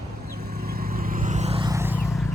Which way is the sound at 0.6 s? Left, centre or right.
Right.